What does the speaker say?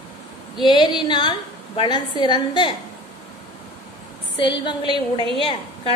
ஏரினால் வளஞ்சிறந்த செல்வங்களை உடைய.